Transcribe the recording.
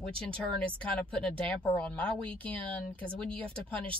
Which in turn is kind of putting a damper on my weekend, because when you have to punish